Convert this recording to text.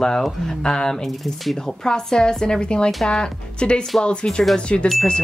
Below, and you can see the whole process and everything like that. Today's flawless feature goes to this person.